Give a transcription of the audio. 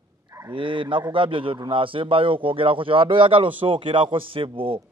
Nakugambye kye tunaasembayo okwogerako, kyobadde oyagala osookerako, ssebo.